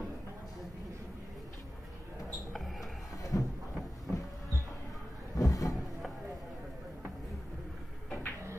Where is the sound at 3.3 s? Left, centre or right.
Left.